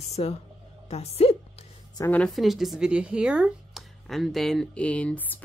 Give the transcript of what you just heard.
So that's it. So I'm gonna finish this video here, and then in